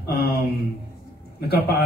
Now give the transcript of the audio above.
Nagkapaalam.